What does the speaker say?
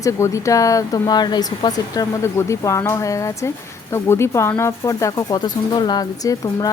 গদিটা তোমার এই সোফা সেটটার মধ্যে গদি পরানো হয়ে গেছে। তো গদি পরানোর পর দেখো কত সুন্দর লাগছে। তোমরা।